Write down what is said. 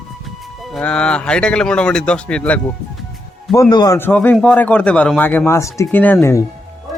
হাইটা গেলে মোটামুটি 10 মিনিট লাগবো। বন্ধুগণ, শপিং পরে করতে পারো, আগে মাছটি কিনে নেই।